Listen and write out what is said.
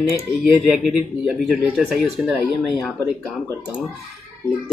ये react native अभी जो लेटेस्ट आई है उसके अंदर आई है। मैं यहाँ पर एक काम करता हूँ, लिख।